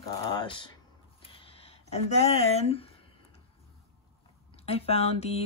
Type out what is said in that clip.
Gosh. And then I found